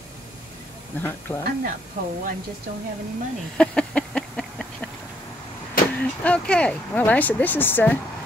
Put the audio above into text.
The Hunt Club. I'm not poor. I just don't have any money. Okay. Well, I said this is.